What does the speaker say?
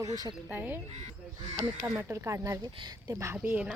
बघू शकताय, आम्ही टमाटर काढणार आहे. ते भाभी आहे ना.